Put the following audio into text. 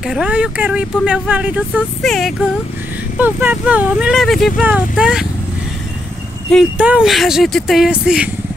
Eu quero ir pro meu Vale do Sossego. Por favor, me leve de volta. Então, a gente tem esse.